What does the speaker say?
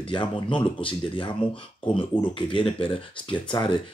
Non lo consideriamo come uno che viene per spiazzare.